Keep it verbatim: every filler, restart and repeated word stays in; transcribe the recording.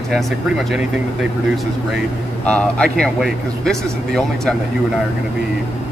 Fantastic. Pretty much anything that they produce is great. Uh, I can't wait, because this isn't the only time that you and I are gonna be